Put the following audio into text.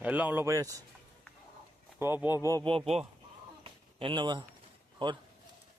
எல்லாம் உள்ள போயாச்சு. போ போ போ போ போ. என்ன ஓடு.